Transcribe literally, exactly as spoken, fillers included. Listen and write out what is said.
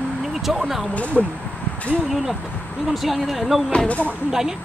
Những cái chỗ nào mà nó bẩn, ví dụ như là những con xe như thế này lâu ngày mà các bạn không đánh ấy.